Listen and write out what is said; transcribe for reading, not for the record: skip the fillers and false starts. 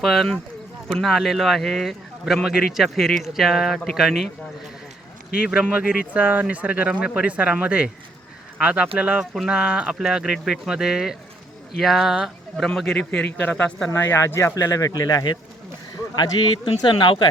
आपण पुन्हा आलेलो आहे ब्रह्मगिरीच्या फेरीच्या ठिकाणी. ही ब्रह्मगिरीचा निसर्गरम्य परिसरामध्ये आज आपल्याला पुन्हा आपल्या ग्रेट बेटमध्ये या ब्रह्मगिरी फेरी करत असताना या आजी आपल्याला भेटलेल्या आहेत. आजी, तुमचं नाव काय?